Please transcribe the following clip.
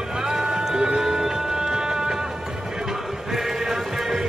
Here we go.